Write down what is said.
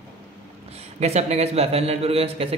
Guys अपने guys wifi network कैसे।